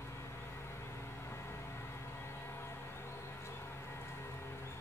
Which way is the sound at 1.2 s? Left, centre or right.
Left.